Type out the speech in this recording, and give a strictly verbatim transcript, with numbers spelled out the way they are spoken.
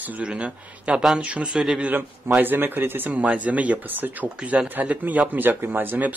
Ürünü. Ya ben şunu söyleyebilirim. Malzeme kalitesi, malzeme yapısı çok güzel. Terletme yapmayacak bir malzeme yapısı.